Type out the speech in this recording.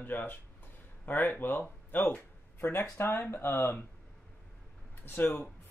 Josh. All right, well, oh, for next time, so.